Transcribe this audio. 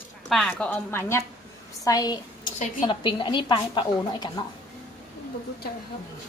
ป๋าก็เอามายัดไส้ ใส่พริก สำหรับปิ้ง อันนี้ป๋าโอเนาะ ไอ้กั๋นเนาะ บ่รู้จักครับ